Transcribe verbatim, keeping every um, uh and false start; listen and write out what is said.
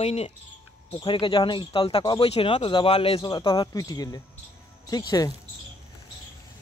पानि पोखरिके जहन तल तक अबै छै ने तऽ देवाल एतऽसँ टूटि गेलै, ठीक छै।